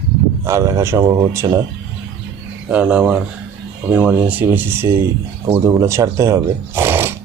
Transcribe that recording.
আর রাখা সম্ভব হচ্ছে না, কারণ আমার খুব ইমার্জেন্সি বেসিসে এই কবুতরগুলো ছাড়তে হবে।